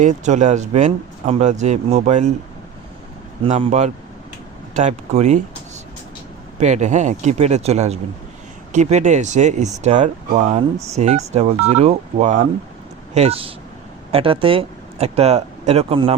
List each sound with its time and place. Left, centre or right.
0.0 s speech: right
3.4 s speech: right
6.6 s speech: right